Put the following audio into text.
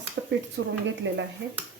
मस्त पीठ चुरून घेतलेलं आहे.